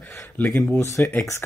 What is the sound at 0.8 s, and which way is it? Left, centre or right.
Speech, left.